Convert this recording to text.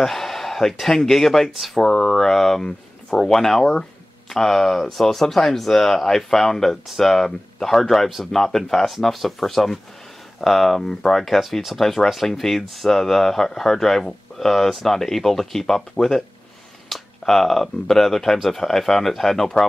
Like 10 gigabytes for 1 hour. So sometimes I found that the hard drives have not been fast enough. So for some broadcast feeds, sometimes wrestling feeds, the hard drive is not able to keep up with it. But other times I found it had no problem.